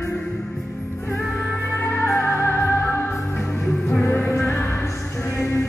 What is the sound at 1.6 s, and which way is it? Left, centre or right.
Music, left.